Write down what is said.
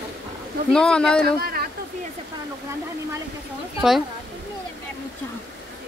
No, a nadie le gusta. Barato, fíjese, para los grandes animales que son. ¿Sí? Barato.